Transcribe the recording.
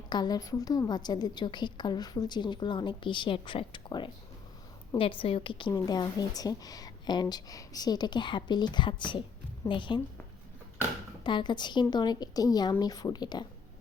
Colourful তো বাচ্চাদের চোখে কালারফুল জিনিসগুলো অনেক বেশি অ্যাট্রাক্ট করে, that's why ওকে কিনে দেওয়া হয়েছে। অ্যান্ড সে এটাকে হ্যাপিলি খাচ্ছে। দেখেন, তার কাছে কিন্তু অনেক একটা ইয়ামি ফুড এটা।